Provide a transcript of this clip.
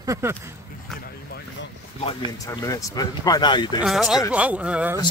You know, you might not like me in 10 minutes, but right now you do. So that's good.